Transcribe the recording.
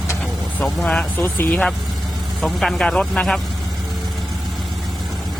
โอ้สมฮะสูสีครับ สมกันกับรถนะครับ